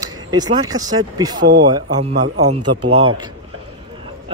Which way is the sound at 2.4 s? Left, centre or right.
Right.